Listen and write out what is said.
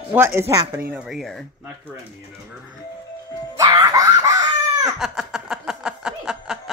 What is happening over here? Not Karemi over.